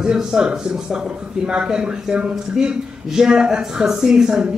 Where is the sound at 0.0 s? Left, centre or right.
Centre.